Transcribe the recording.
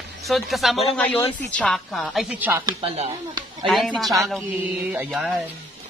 So, kasama ko ngayon si Chaka. Ay, si Chucky pala. Ayan si Ay, mga Chucky. Ayan.